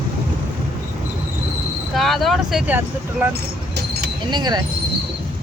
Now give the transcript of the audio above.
காதோட சேர்த்து அறுத்துட்டுலாம் என்னங்கிற?